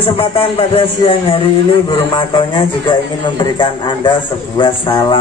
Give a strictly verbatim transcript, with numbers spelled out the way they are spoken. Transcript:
Kesempatan pada siang hari ini burung makaunya juga ingin memberikan Anda sebuah salam.